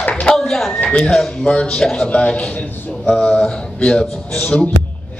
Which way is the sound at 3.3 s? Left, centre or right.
Centre.